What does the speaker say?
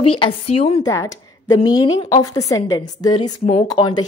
We assume that the meaning of the sentence, there is smoke on the